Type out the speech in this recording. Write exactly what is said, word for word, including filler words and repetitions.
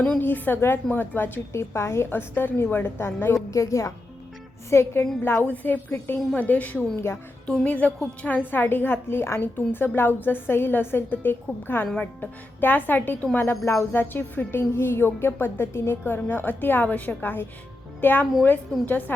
म्हणून ही सगळ्यात महत्त्वाची टीप आहे, अस्तर निवडताना योग्य घ्या. सेकंड, ब्लाऊज हे फिटिंगमध्ये शिवून घ्या. तुम्ही जर खूप छान साडी घातली आणि तुमचं ब्लाऊज जर सैल असेल तर ते खूप घाण वाटतं. त्यासाठी तुम्हाला ब्लाउजाची फिटिंग ही योग्य पद्धतीने करणं अति आवश्यक आहे. त्यामुळेच तुमच्या.